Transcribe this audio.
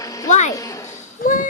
Why? Why?